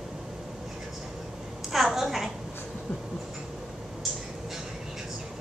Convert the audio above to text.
Oh, okay.